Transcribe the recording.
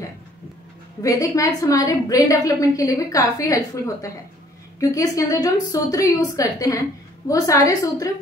वैदिक मैथ्स हमारे brain development के लिए भी काफी हेल्पफुल होता है, क्योंकि इसके अंदर जो हम सूत्र यूज करते हैं वो सारे सूत्र।